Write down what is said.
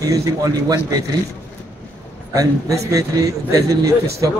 Using only one battery, and this battery doesn't need to stop.